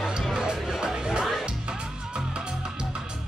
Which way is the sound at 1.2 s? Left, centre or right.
Centre.